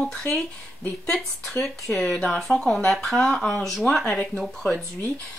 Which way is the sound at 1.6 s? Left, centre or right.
Centre.